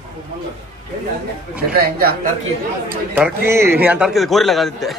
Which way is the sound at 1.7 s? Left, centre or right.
Right.